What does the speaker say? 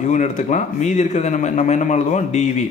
யூன்னு எடுத்துக்கலாம். மீதி இருக்கிறத நம்ம என்ன எழுதுவோம்? டிவி.